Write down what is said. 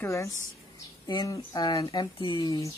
Succulents in an empty